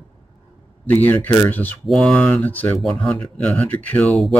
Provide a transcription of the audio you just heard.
The unit carriers is 1. It's a 100 kill.